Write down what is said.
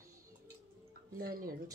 नानीहरू।